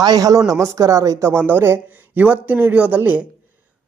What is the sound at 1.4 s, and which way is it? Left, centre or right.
Speech, right.